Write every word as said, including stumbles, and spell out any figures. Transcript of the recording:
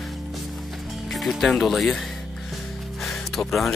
Kükürtten dolayı toprağın